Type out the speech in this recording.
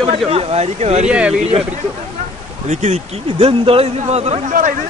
നിക്ക് നിക്ക്, ഇതെന്താണ് ഇത് മാത്രം?